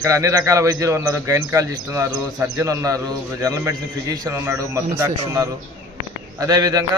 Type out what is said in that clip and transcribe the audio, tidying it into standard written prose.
ఇక్కడ అన్ని రకాల వైద్యులు ఉన్నారు. గైనకాలజిస్ట్ ఉన్నారు, సర్జన్ ఉన్నారు, general medicine physician ఉన్నాడు, మత్తు డాక్టర్ ఉన్నారు. అదేవిధంగా.